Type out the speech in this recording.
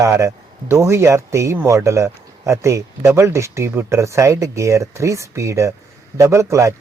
2023 model اتے double distributor, side gear, 3 speed, double clutch.